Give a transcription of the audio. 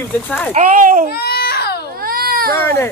He was inside. Oh! Burn it.